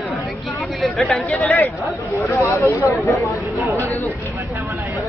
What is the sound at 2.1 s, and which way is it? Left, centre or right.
Speech, left.